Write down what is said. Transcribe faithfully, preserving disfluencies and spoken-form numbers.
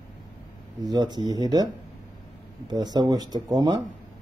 ይዟት እየሄደ በሰዎች ጥቆማ።